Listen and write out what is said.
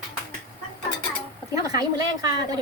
บักที่เฮาก็ขายยามมื้อแลงค่ะ